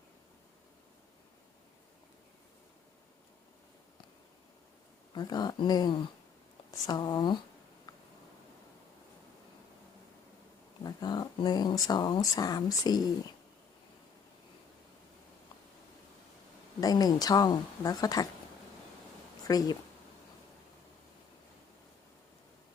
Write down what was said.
แล้วก็1 2แล้วก็1 2 3 4ได้1ช่องแล้วก็ถัก กลีบ